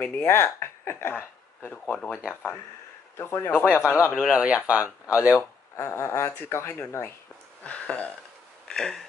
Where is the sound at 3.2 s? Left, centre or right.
Left.